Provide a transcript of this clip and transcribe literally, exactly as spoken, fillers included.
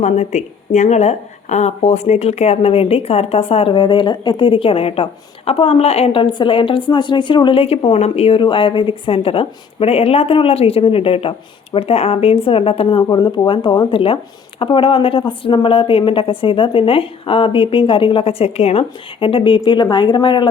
വന്നെത്തി. ഞങ്ങൾ പോസ്റ്റ്നേറ്റൽ കെയറിന് വേണ്ടി കാരിത്താസ് ആയുർവേദയിൽ എത്തിയിരിക്കുകയാണ് കേട്ടോ. അപ്പോൾ നമ്മൾ എൻട്രൻസിൽ, എൻട്രൻസ് എന്ന് വെച്ചിട്ടുണ്ടെങ്കിൽ ഇച്ചിരി ഉള്ളിലേക്ക് പോകണം ഈ ഒരു ആയുർവേദിക് സെൻറ്റർ. ഇവിടെ എല്ലാത്തിനുമുള്ള ട്രീറ്റ്മെൻറ്റ് ഉണ്ട് കേട്ടോ. ഇവിടുത്തെ ആംബിയൻസ് കണ്ടാൽ തന്നെ നമുക്ക് ഇവിടുന്ന് പോകാൻ തോന്നത്തില്ല. അപ്പോൾ ഇവിടെ വന്നിട്ട് ഫസ്റ്റ് നമ്മൾ പേയ്മെൻറ്റൊക്കെ ചെയ്ത് പിന്നെ ബി പിയും കാര്യങ്ങളൊക്കെ ചെക്ക് ചെയ്യണം. എൻ്റെ ബി പിയിൽ ഭയങ്കരമായിട്ടുള്ള.